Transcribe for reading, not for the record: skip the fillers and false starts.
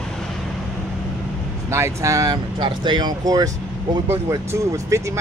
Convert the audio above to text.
It's nighttime and try to stay on course. What we booked was 2, it was 50